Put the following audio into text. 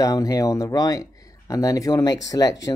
Down here on the right, and then if you want to make selections,